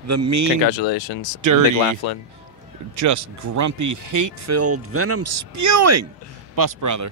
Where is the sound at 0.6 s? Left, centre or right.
Left.